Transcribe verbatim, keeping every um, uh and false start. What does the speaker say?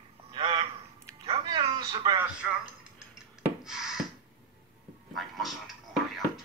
Um, come in, Sebastian. I mustn't overreact.